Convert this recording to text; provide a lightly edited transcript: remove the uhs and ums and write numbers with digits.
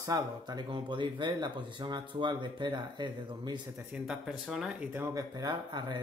Tal y como podéis ver, la posición actual de espera es de 2.700 personas y tengo que esperar alrededor.